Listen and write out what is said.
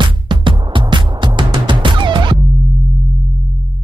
(no speech)